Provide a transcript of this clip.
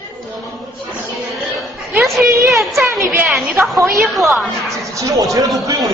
刘青玉在里边，你的红衣服。其实我觉得都不用。